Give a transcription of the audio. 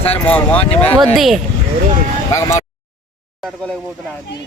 వద్దు. బాగా. తట్టుకోలేకపోతున్నా.